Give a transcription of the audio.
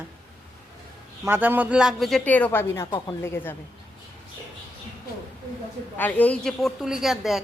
মাথার মধ্যে লাগবে যে টেরও পাবি না কখন লেগে যাবে। আর এই যে পর্তুলিকা দেখ।